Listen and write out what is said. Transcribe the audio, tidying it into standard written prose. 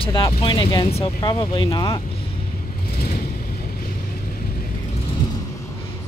To that point again, so probably not.